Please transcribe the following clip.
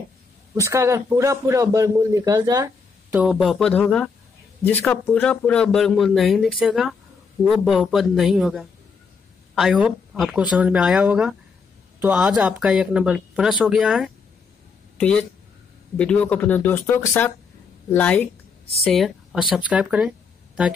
उसका अगर पूरा पूरा वर्गमूल निकल जाए तो वो बहुपद होगा, जिसका पूरा पूरा वर्गमूल नहीं निकलेगा वो बहुपद नहीं होगा। I hope आपको समझ में आया होगा। तो आज आपका एक नंबर प्लस हो गया है। तो ये वीडियो को अपने दोस्तों के साथ लाइक, शेयर और सब्सक्राइब करें ताकि।